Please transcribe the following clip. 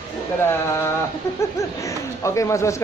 Dadah. Oke Mas Bos.